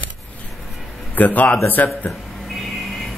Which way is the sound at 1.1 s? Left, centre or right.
Left.